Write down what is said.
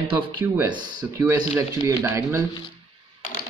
Of QS. So QS is actually a diagonal.